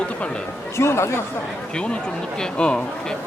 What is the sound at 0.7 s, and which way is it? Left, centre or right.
Speech, left.